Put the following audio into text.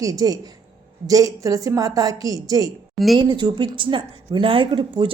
జై. జై తులసి మాతాకి జై. నేను చూపించిన వినాయకుడి పూజ.